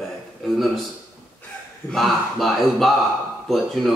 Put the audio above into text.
It was not a Bob. It was Bob, but you know.